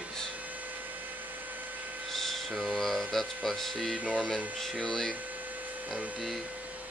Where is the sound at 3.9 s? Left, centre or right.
Right.